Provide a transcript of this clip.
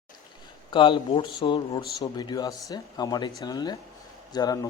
কাল boat show, road show video আসছে আমার এই চ্যানেলে। যারা।